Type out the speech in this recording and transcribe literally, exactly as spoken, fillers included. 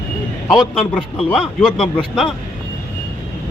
ಅವತ್ತು ನಾನು ಪ್ರಶ್ನೆ ಅಲ್ವಾ? ಇವತ್ತು ನಾನು ಪ್ರಶ್ನೆ.